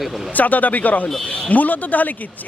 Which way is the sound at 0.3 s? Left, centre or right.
Left.